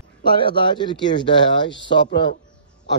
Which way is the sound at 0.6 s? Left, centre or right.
Centre.